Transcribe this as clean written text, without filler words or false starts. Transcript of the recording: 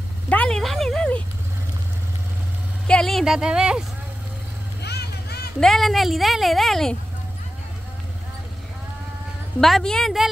Dale, dale, dale. Qué linda te ves. Dele, Nelly, dele, dele. Va bien, dele.